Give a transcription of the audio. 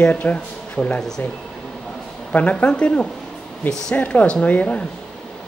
Sehatra voalaza izay. Mpanakanto ianao, misy sehatra ao azonao iarahana.